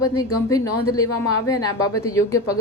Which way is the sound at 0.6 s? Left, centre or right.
Left.